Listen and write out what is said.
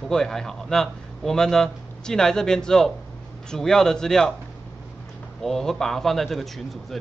不过也还好。那我们呢进来这边之后，主要的资料我会把它放在这个群组这里。